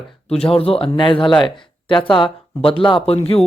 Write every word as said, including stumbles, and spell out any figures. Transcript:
तुझ्यावर जो अन्याय झालाय त्याचा बदला आपण घेऊ.